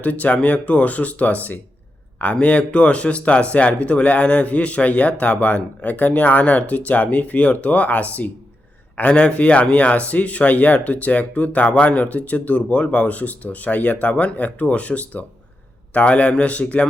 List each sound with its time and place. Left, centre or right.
0.0 s speech: left